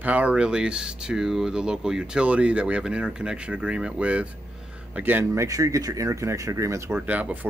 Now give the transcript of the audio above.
Power release to the local utility that we have an interconnection agreement with. Again, make sure you get your interconnection agreements worked out before.